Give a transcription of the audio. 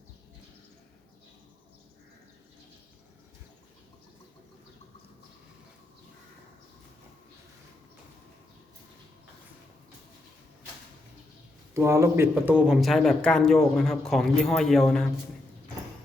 ตัวลูกบิดประตูผมใช้แบบก้านโยกนะครับ ของยี่ห้อเยลนะครับ